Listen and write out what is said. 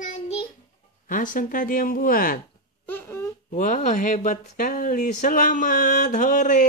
Hasan tadi yang buat. Wow, hebat sekali. Selamat, hore.